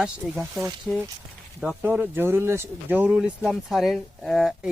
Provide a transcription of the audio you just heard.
এই ঘাসটা হচ্ছে ডক্টর জহুরুল ইসলাম স্যারের। এই।